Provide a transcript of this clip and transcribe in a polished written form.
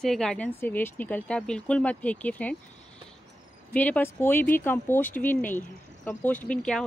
से गार्डन से वेस्ट निकलता है, बिल्कुल मत फेंकिए फ्रेंड। मेरे पास कोई भी कंपोस्ट बिन नहीं है। कंपोस्ट बिन क्या